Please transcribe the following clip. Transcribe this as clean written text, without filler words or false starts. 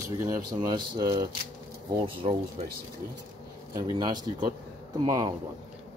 We can have some nice wors rolls basically, and we nicely got the mild one.